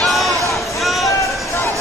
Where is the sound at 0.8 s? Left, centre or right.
Centre.